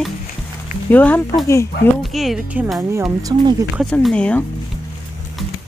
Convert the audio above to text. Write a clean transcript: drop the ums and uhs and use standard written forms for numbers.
요 한 폭이 요게 이렇게 많이 엄청나게 커졌네요.